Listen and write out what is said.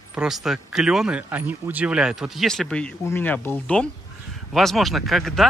Просто клены, они удивляют. Вот если бы у меня был дом, возможно, когда.